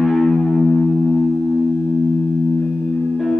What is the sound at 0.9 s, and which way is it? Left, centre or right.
Music, centre.